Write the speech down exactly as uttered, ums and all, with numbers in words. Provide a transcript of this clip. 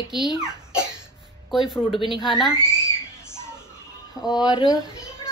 कि कोई फ्रूट भी नहीं खाना और।